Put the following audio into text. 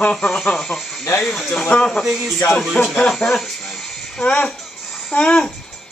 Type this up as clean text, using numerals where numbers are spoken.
Now you're deliberate. You gotta be doing that on purpose, man.